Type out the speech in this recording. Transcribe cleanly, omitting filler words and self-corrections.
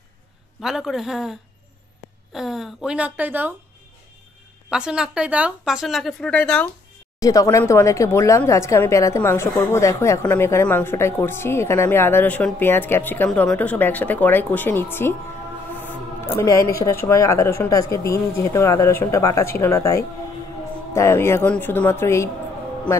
ভালো করে, হ্যাঁ হ্যাঁ, ওই নাকটাই দাও, পাশের নাকটাই দাও, পাশের নাকের ফুটোটাই দাও। যে তখন আমি তোমাদেরকে বললাম যে আজকে আমি বেলাতে মাংস করব। দেখো এখন আমি এখানে মাংসটাই করছি। এখানে আমি আদা রসুন পেঁয়াজ ক্যাপসিকাম টমেটো সব একসাথে কড়াই কষে নিচ্ছি। আমি ম্যারিনেশনের সময় আদা রসুনটা আজকে দিইনি, যেহেতু আমার আদা রসুনটা বাটা ছিল না, তাই আমি এখন শুধুমাত্র এই।